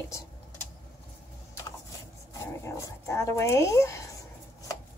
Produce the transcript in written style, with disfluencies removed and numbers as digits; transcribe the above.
There we go, put that away.